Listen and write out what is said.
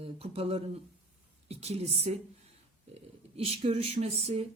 Kupaların ikilisi, iş görüşmesi.